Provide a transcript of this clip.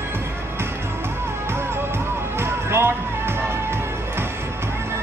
Gone.